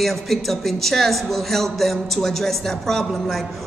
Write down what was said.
Have picked up in chess will help them to address that problem. Like,